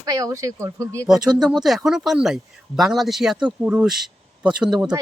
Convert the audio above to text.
পাই অবশ্যই করবো, বিয়ে করে। পছন্দ মতো এখনো পান নাই? বাংলাদেশে এত পুরুষ পছন্দ মতো।